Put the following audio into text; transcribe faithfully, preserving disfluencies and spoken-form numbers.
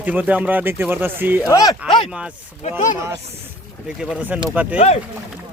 ইতিমধ্যে আমরা দেখতে পারতাছি আহ, আইড় মাছ, বোয়াল মাছ দেখতে পারতেছেন নৌকাতে।